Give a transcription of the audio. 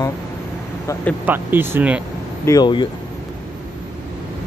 110年6月。